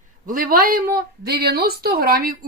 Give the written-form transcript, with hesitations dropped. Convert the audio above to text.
Вливаємо 90 грамів.